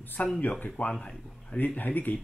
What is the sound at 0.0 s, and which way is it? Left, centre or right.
Speech, left.